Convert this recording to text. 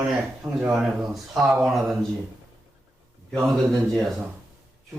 형제간에 무슨 사고나든지 병들든지 해서.